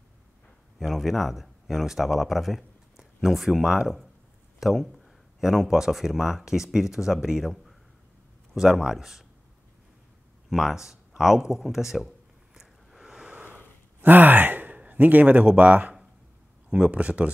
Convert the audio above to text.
Eu não vi nada. Eu não estava lá para ver. Não filmaram. Então, eu não posso afirmar que espíritos abriram os armários. Mas algo aconteceu. Ai, ninguém vai derrubar o meu projetor.